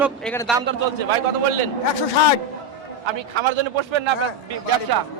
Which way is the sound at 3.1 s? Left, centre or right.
Right.